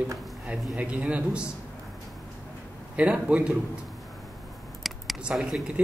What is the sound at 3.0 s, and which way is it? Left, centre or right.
Speech, centre.